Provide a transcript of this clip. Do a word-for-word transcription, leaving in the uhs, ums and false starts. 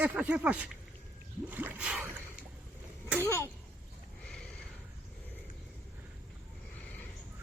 এপাশ এপাশ।